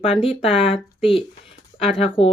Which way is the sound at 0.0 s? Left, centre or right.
Left.